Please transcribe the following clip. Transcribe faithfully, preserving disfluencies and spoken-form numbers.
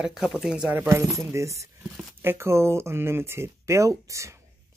A couple things out of Burlington. This Echo Unlimited belt.